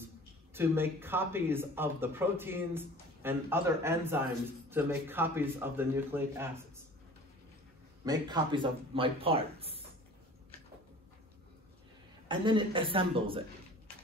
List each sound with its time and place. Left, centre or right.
0.6 s speech: centre
8.0 s speech: centre
12.3 s speech: centre